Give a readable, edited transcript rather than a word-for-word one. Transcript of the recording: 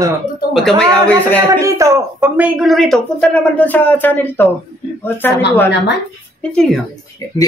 Totoo. Pagka may away sa kanya. Naman dito, pag may gulo rito, punta naman doon sa channel to. O channel Sama mo 1. naman. Hindi nga. Hindi.